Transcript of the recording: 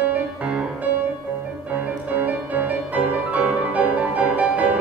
(no speech)